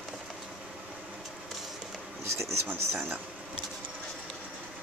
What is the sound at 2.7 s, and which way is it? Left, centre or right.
Speech, right.